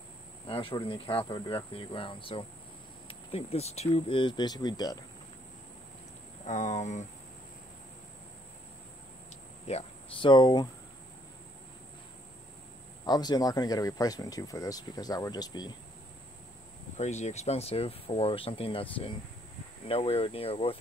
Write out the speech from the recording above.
And I'm shorting the cathode directly to ground, so I think this tube is basically dead. Yeah, so obviously I'm not going to get a replacement tube for this because that would just be crazy expensive for something that's in nowhere near worth.